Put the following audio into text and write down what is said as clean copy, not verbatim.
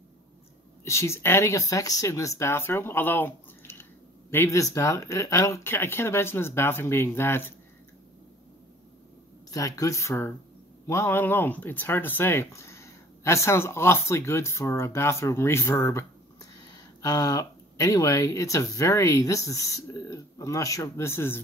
She's adding effects in this bathroom, although maybe this bath, I can't imagine this bathroom being that good for, well, I don't know. It's hard to say. That sounds awfully good for a bathroom reverb. Anyway, it's a very, this is, I'm not sure, this is